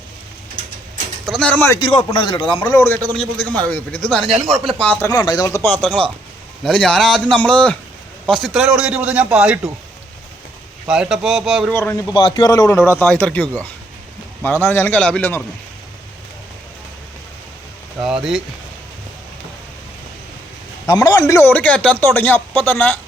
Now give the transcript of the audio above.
ഇത്ര നേരം മഴയ്ക്ക് ഒരു കുഴപ്പമുണ്ടായിരുന്നില്ല കേട്ടോ. നമ്മുടെ ലോഡ് കയറ്റാൻ തുടങ്ങിയപ്പോഴത്തേക്കും മഴ പെയ്തു. പിന്നെ ഇത് നനഞ്ഞാലും കുഴപ്പമില്ല, പാത്രങ്ങളുണ്ട്, ഇതുപോലത്തെ പാത്രങ്ങളാണ്. എന്നാലും ഞാൻ ആദ്യം നമ്മൾ ഫസ്റ്റ് ഇത്ര ലോഡ് കയറ്റിയപ്പോഴത്തേക്ക് ഞാൻ പായിട്ടു. പായിട്ടപ്പോൾ അപ്പോൾ അവർ പറഞ്ഞു ഇനിയിപ്പോൾ ബാക്കി വേറെ ലോഡുണ്ട് ഇവിടെ താഴ്ത്തിറക്കി വെക്കുക, മഴ നനഞ്ഞാലും കലാപില്ലെന്ന് പറഞ്ഞു. ആദ്യം നമ്മുടെ വണ്ടി ലോഡ് കയറ്റാൻ തുടങ്ങി അപ്പം തന്നെ.